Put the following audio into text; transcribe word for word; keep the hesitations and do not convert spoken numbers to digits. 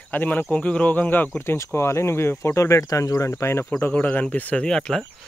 అది మనం కొంకి రోగంగా గుర్తించుకోవాలి. నేను ఫోటోలు పెడతాను చూడండి, పైన ఫోటో కూడా కనిపిస్తుంది అట్లా.